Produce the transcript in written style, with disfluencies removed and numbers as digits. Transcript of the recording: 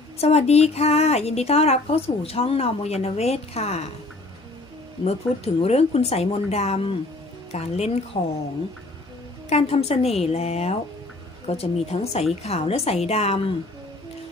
สวัสดีค่ะ ยินดีต้อนรับเข้าสู่ช่องนอมยานเวศค่ะ เมื่อพูดถึงเรื่องคุณไสยมนต์ดำ การเล่นของ การทำเสน่ห์แล้ว ก็จะมีทั้งใสขาวและใสดำ